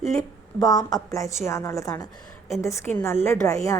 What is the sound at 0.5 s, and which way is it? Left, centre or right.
A woman's voice, centre.